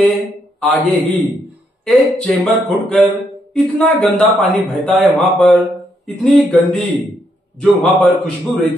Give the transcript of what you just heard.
आगे ही एक चेंबर खोदकर इतना गंदा पानी बहता है वहां पर, इतनी गंदी जो वहां पर खुशबू रहती।